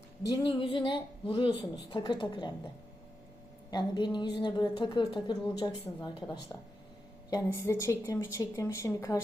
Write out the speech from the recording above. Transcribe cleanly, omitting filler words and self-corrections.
Birinin yüzüne vuruyorsunuz takır takır hem de. Yani birinin yüzüne böyle takır takır vuracaksınız arkadaşlar. Yani size çektirmiş çektirmiş şimdi karşı.